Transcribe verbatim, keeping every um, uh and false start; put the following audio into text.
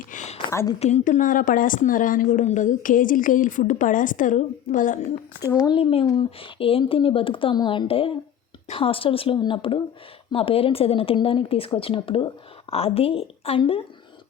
అది తింటున్నారా పడేస్తున్నారా అని కూడా ఉండదు. కేజీలు కేజీలు ఫుడ్ పడేస్తారు. వాళ్ళ ఓన్లీ మేము ఏం తిని బతుకుతాము అంటే, హాస్టల్స్లో ఉన్నప్పుడు మా పేరెంట్స్ ఏదైనా తినడానికి తీసుకొచ్చినప్పుడు అది అండ్.